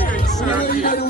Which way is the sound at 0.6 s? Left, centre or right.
Left.